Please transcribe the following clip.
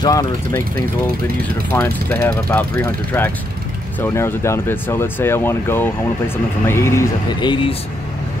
Genres to make things a little bit easier to find since I have about 300 tracks. So it narrows it down a bit. So let's say I want to play something from my 80s. I've hit 80s.